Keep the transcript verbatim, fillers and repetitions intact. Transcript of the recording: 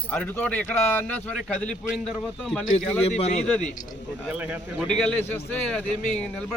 అరటి తోట ఎక్కడ అన్నా సరే కదిలిపోయిన తర్వాత మళ్ళీ గెలది వేయదు. అది గుడ్డిగెళ్ళేసేస్తే అదేమి నిలబడ.